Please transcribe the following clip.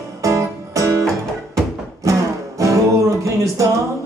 Går omkring i stan.